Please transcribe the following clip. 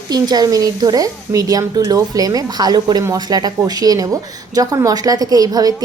3-4 minute ধরে medium to low ফ্লেমে ভালো করে মশলাটা কষিয়ে নেব। যখন মশলা থেকে এইভাবে